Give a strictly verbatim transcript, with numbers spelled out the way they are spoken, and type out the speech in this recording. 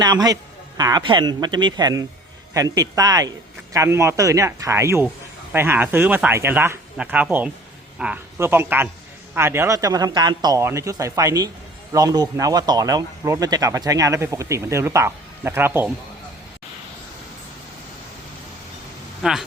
นำให้หาแผ่นมันจะมีแผ่นแผ่นปิดใต้กันมอเตอร์เนี่ยขายอยู่ไปหาซื้อมาใส่กันซะนะครับผมอ่าเพื่อป้องกันอ่าเดี๋ยวเราจะมาทำการต่อในชุดสายไฟนี้ลองดูนะว่าต่อแล้วรถมันจะกลับมาใช้งานได้เป็นปกติเหมือนเดิมหรือเปล่านะครับผม อ่ะ